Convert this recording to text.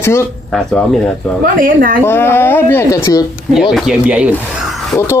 ถืก 52 เมีย 52 บ่ได้เห็นหน้า ป้าด เมียก็ถืก เมียไปเคียงเบียร์อยู่ โอ้โธ่